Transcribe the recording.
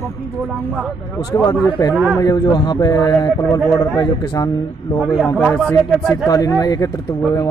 उसके बाद जो पहलू में जो वहाँ पे पलवल बॉर्डर पे जो किसान लोग वहाँ पे शीतकालीन में एकत्रित हुए हैं।